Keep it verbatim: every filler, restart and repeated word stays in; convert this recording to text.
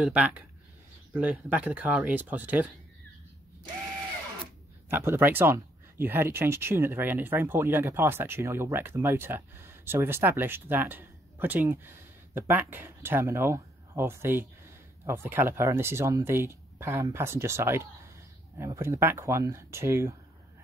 The back, blue, the back of the car is positive. That put the brakes on. You heard it change tune at the very end. It's very important you don't go past that tune or you'll wreck the motor. So we've established that putting the back terminal of the of the caliper, and this is on the passenger side, and we're putting the back one to